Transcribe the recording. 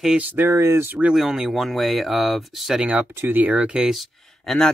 Case, there is really only one way of setting up to the Aerocase, and